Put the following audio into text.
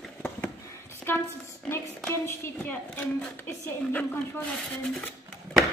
Das ganze Next Gen steht ja, ist ja in dem Controller drin.